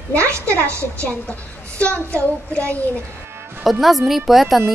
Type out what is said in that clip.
Наш Тарас Шевченко – сонце України. Одна з мрій поета.